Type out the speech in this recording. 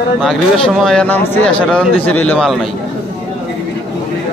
মাগরিবের সময় নামছি, এশার আজান দিছে, বেলে মাল নাই।